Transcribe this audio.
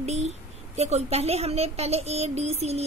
D, देखो पहले हमने पहले A D C लिया।